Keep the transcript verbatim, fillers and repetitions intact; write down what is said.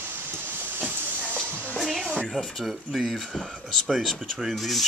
You have to leave a space between the